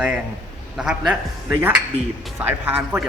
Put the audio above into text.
รงนะครับ และระยะบีบสายพานก็จะ